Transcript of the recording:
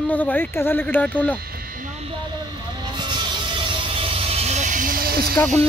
तो भाई कैसा लिखा है ट्रोला इसका गुल्ला।